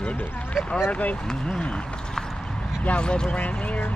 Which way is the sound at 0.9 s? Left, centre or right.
Left.